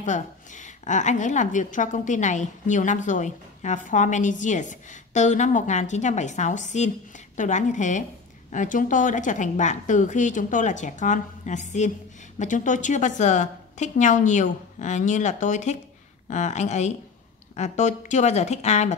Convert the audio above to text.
À, anh ấy làm việc cho công ty này nhiều năm rồi. For many years. Từ năm 1976 since. Tôi đoán như thế. Chúng tôi đã trở thành bạn từ khi chúng tôi là trẻ con. Since. Mà chúng tôi chưa bao giờ thích nhau nhiều như là tôi thích anh ấy. Tôi chưa bao giờ thích ai mà.